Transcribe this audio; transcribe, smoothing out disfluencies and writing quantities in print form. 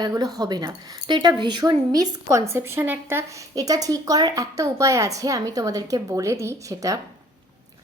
জায়গাগুলো হবে না। তো এটা ভীষণ মিসকনসেপশন একটা। এটা ঠিক করার একটা উপায় আছে, আমি তোমাদেরকে বলে দিই সেটা।